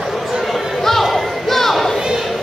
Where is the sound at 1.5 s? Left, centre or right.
Centre.